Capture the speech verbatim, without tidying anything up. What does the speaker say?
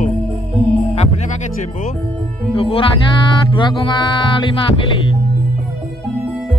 Kabelnya pakai jembo. Ukurannya dua koma lima mili.